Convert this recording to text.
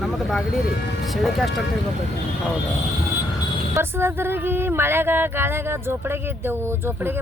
ನಮ್ಮದು ಬಾಗಡಿ ರೀ, ಶೆಳಿ ಕ್ಯಾಸ್ಟ್ ಅಂತ ಹೇಳಿ ಬರ್ತೈತಿ. ಹೌದಾ? ವರ್ಷದದ್ರಿಗೆ ಮಳ್ಯಾಗ ಗಾಳ್ಯಾಗ ಜೋಪಡಿಗೆ ಇದ್ದೆವು, ಜೋಪಡಿಗೆ.